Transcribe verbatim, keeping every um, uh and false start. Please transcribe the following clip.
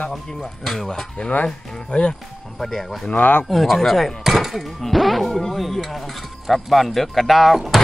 หอมจริงว่ะ เออว่ะ เห็นไหม เฮ้ย หอมปลาแดกว่ะ เห็นไหม เออใช่ใช่ กลับบ้านเด็กกระดาว